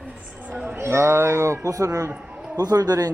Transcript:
아이고, 구슬들이.